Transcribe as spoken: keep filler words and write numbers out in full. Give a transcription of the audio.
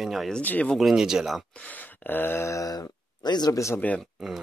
Jest dzisiaj w ogóle niedziela. Eee, no i zrobię sobie